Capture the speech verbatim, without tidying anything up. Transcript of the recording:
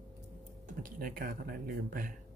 เมื่อกี้นาฬิกาเท่าไหร่ลืมไป